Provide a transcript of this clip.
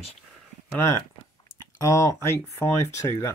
And that R852, that